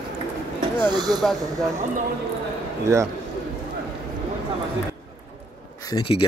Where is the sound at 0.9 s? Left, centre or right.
Centre.